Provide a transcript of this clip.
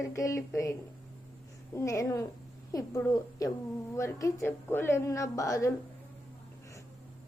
వెళ్ళిపోయింది. నేను ఇప్పుడు ఎవ్వరికీ చెప్పుకోలేను నా బాధలు.